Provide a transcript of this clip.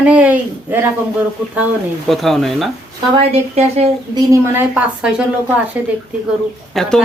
মানে এই এরকম গরু কোথাও নেই। কোথাও নেই না? সবাই দেখতে আসে, দিনই মনে হয় 500-600 লোক আসে দেখতে গরু। এত।